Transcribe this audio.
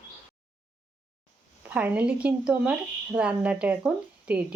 Finally কিন্তু আমার রান্নাটা এখন রেডি।